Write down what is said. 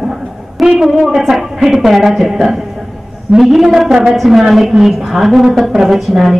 మీకు ఒక చక్కటి తేడా చెప్తాను. మిగిలిన ప్రవచనాలకి భాగవత ప్రవచనానికి.